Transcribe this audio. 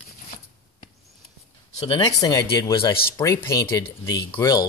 So the next thing I did was I spray painted the grill.